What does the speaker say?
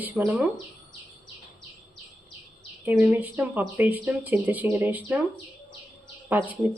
మనము ఏమేమి వేసినాం? పప్పు వేసినాం, చింత చిగురు వేసినాం, పచ్చిమిర్చి.